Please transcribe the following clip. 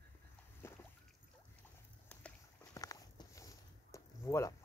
Voilà.